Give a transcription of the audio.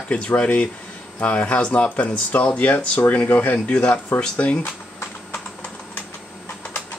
Package ready. It has not been installed yet, so we're going to go ahead and do that first thing.